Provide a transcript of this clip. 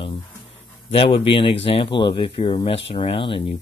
That would be an example of if you're messing around and you